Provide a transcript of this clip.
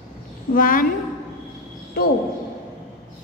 1, 2.